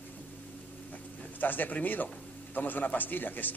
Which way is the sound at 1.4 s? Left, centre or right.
Left.